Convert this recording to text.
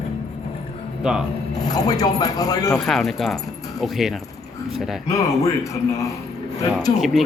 ก็ เขาไม่ยอมแบ่งอะไรเลย คร่าวๆนี่ก็โอเคนะครับ ใช้ได้ น่าเวทนาแต่เจ้า คลิปนี้